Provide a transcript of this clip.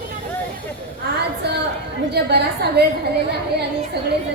आज म्हणजे बराचसा वेळ झालेला आहे आणि सगळेजण.